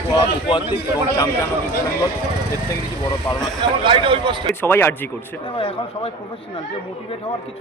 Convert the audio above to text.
উপহার দিক এবং champion of east Bengal, এর থেকে কিছু বড় পাওনা। সবাই আর্জি করছে। এখন সবাই প্রফেশনাল, কেউ মোটিভেট হওয়ার কিছু।